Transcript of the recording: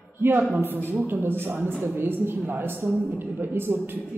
Hier hat man versucht, und das ist eines der wesentlichen Leistungen, über